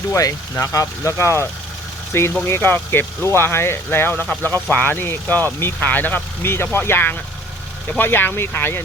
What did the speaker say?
ด้วยนะครับ แล้วก็ ซีลพวกนี้ก็เก็บรั่วให้แล้วนะครับ แล้วก็ฝานี่ก็มีขายนะครับ มีเฉพาะยางอะ เฉพาะยางมีขายเนี่ย